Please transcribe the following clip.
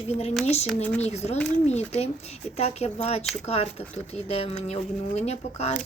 Він раніше не міг зрозуміти. І так я бачу, карта тут йде, мені обнулення показує.